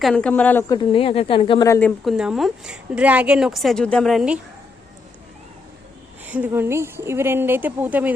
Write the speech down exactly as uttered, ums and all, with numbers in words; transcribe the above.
కనకాంబరాలు ఒక్కటి ఉన్నాయి, అక్కడ కనకాంబరాలు తెంపుకుందాము. డ్రాగన్ ఒకసారి చూద్దాం రండి. ఇదిగోండి, ఇవి రెండైతే పూత మీద.